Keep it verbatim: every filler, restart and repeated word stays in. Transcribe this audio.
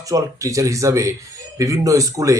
Teacher হিসাবে বিভিন্ন স্কুলে।